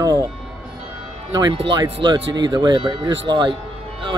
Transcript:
No implied flirting either way, but it was just like, oh,